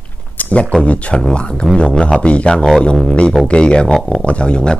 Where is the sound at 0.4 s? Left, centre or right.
Left.